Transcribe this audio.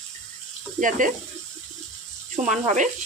যাতে সমানভাবে।